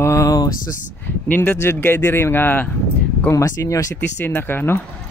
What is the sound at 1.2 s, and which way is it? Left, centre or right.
Speech, left.